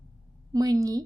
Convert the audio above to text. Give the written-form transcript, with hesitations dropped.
Мені.